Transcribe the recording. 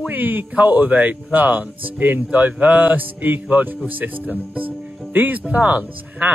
We cultivate plants in diverse ecological systems. These plants